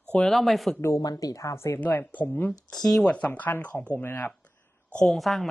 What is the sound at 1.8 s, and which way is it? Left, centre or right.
Speech, left.